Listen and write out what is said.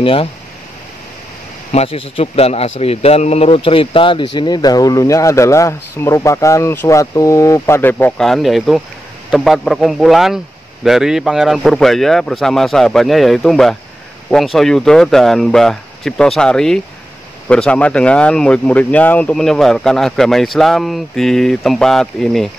Ya, masih sejuk dan asri. Dan menurut cerita di sini dahulunya adalah merupakan suatu padepokan, yaitu tempat perkumpulan dari Pangeran Purbaya bersama sahabatnya, yaitu Mbah Wongsoyudo dan Mbah Ciptosari, bersama dengan murid-muridnya untuk menyebarkan agama Islam di tempat ini.